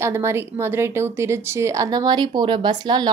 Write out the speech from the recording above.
அந்த மாதிரி மதுரை டு திருச்சி அந்த மாதிரி போகிற பஸ்லாம்.